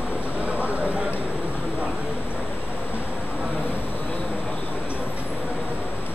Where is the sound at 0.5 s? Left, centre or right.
Right.